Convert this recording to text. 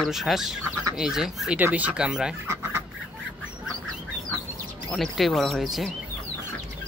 পুরুষ হাঁস, এই যে এটা বেশি কামড়ায়, অনেকটাই বড় হয়েছে।